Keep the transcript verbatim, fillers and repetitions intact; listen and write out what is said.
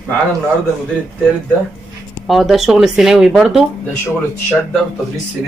معانا النهارده الموديل الثالث ده. آه ده شغل سيناوي برضو. ده شغل شده وتضريس.